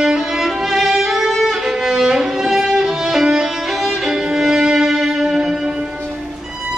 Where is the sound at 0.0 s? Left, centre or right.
Centre.